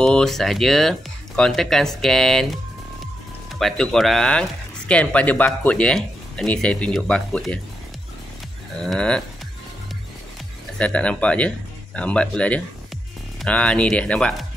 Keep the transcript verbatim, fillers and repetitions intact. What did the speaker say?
Saja. Korang tekan scan. Lepas tu korang scan pada barcode dia eh. Ni saya tunjuk barcode dia. Ha. Asal tak nampak je. Lambat pula dia. Ha, ni dia, nampak?